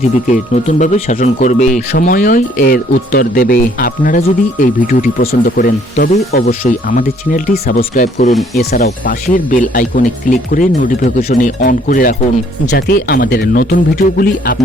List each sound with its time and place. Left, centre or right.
0.1 s speech: left